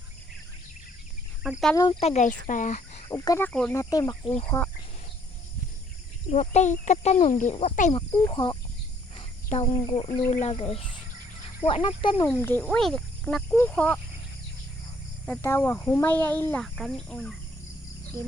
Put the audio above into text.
Magtanom ta, guys, para ug kadako natay makuha. Wa tay katanom di wa tay makuha. Tanggo lula, guys. Wa nagtanom di way nakuha. Tatawa humaya ila kanon. Di.